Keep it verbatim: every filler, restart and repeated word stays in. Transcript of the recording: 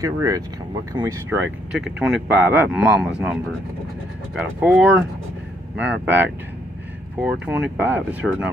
Get rich. What can we strike? Ticket twenty-five. That's mama's number. Got a four. Matter of fact, four twenty-five is her number.